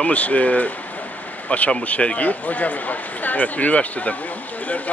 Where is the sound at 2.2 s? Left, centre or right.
Left.